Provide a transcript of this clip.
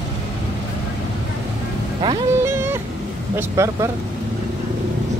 Alah, wis bar-bar.